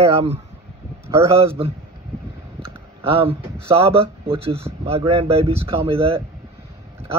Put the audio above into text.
I'm her husband. I'm Saba, which is my grandbabies call me that.